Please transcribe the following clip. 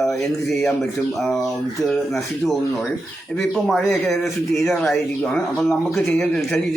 എന്ത് ചെയ്യാൻ പറ്റും, വിത്തുകൾ നശിച്ചു പോകുമെന്ന് പറയും. ഇപ്പോൾ മഴയൊക്കെ ഏകദേശം തീരാറായിരിക്കുകയാണ്. അപ്പം നമുക്ക് ചെയ്യേണ്ടത് വെച്ചാൽ.